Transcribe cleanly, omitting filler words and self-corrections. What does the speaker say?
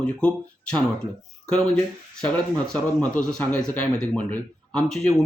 म्हणजे खूप छान वाटलं. खरं म्हणजे सर्वात महत्त्वाचं सांगायचं काय माहिती आहे का मंडळी, आमचे जे.